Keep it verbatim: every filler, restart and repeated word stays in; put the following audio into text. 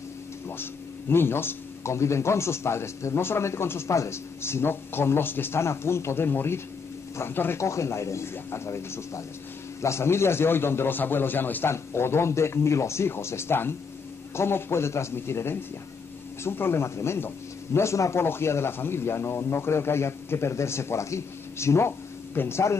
Los niños conviven con sus padres, pero no solamente con sus padres, sino con los que están a punto de morir. Por lo tanto, recogen la herencia a través de sus padres. Las familias de hoy donde los abuelos ya no están o donde ni los hijos están, ¿cómo puede transmitir herencia? Es un problema tremendo. No es una apología de la familia, no, no creo que haya que perderse por aquí, sino pensar en